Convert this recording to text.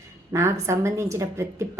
నాకు సంబంధించిన ప్రతి